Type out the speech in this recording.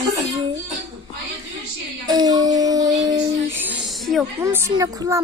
Sizi. Yok, bunu şimdi kullan.